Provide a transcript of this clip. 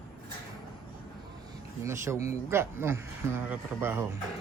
Hindi na siya umuga, no, mga katrabaho.